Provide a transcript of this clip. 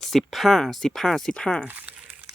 15 15 15.